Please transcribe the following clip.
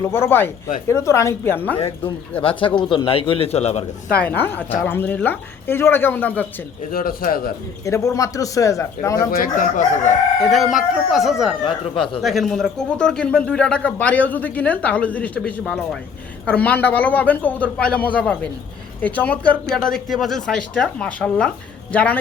বড় ভাই, ভাই। এটা তো রানিং পেয়ার না? একদম বাচ্চা কবুতর নাই কইলে চলে আমার কাছে। তাই না? আচ্ছা, আলহামদুলিল্লাহ। এই জোড়া কেমন দাম চাচ্ছেন? এই জোড়াটা 6000। এটা পড় মাত্র 6000। দাম এটা থাকবে একদম 5000। এটা মাত্র 5000। মাত্র 5000। দেখেন বন্ধুরা, কবুতর কিনবেন 2টা টাকা বাড়িয়েও যদি কিনেন তাহলে জিনিসটা বেশি ভালো হয়, কারণ মানটা ভালো পাবেন, কবুতর পাইলে মজা পাবেন। এই চমৎকার পেয়ারটা দেখতে পাচ্ছেন, সাইজটা মাশাল্লাহ। যারা।